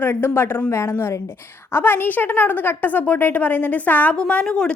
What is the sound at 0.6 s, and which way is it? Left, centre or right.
Speech, left.